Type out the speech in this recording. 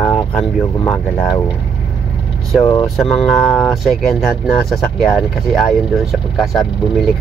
Cambio gumagalaw. So sa mga second hand na sasakyan, kasi ayon doon sa pagkasabi bumili.